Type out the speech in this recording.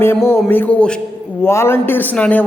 మేము మీకు వాలంటీర్స్ అనే.